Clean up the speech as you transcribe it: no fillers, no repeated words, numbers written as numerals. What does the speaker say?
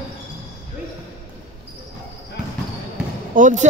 11.